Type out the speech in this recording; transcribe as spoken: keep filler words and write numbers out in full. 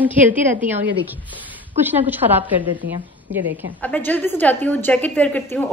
खेलती रहती हैं और ये देखिए कुछ ना कुछ ख़राब कर देती हैं, ये देखें। अब मैं जल्दी से जाती हूँ, जैकेट वेयर करती हूँ।